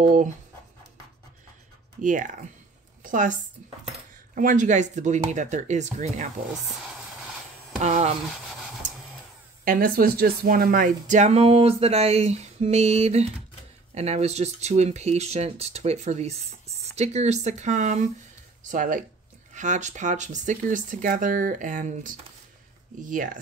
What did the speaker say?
Yeah. Plus, I wanted you guys to believe me that there is green apples. And this was just one of my demos that I made, and I was just too impatient to wait for these stickers to come. So I like hodgepodge some stickers together, and yes.